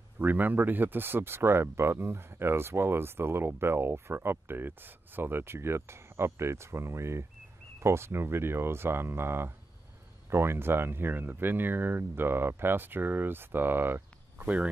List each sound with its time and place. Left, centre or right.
0.2 s speech: right